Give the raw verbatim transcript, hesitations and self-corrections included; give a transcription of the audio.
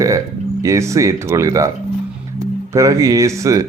இயேசு ஏற்றுக்கொள்கிறார். பிறகு இயேசு.